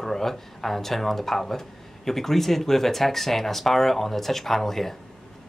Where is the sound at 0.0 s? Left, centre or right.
Centre.